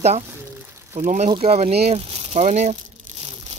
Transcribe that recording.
Pues no me dijo que iba a venir. ¿Va a venir?